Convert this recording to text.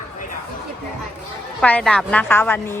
ไฟดับนะคะวันนี้